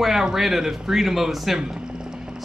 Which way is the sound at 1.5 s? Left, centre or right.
Centre.